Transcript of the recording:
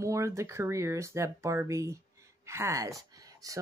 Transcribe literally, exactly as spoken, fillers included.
More of the careers that Barbie has. So.